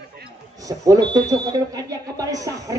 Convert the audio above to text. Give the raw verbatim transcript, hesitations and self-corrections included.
Sepuluh tujuh kedudukannya kembali Sahri.